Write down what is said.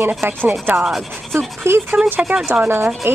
And affectionate dog. So please come and check out Donna,